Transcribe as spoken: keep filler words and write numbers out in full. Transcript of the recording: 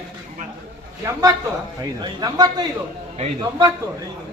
ಎಂಬತ್ತು, ಎಂಬತ್ತೈದು, ತೊಂಬತ್ತು.